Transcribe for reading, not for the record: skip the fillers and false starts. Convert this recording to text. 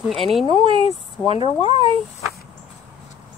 Any noise. Wonder why.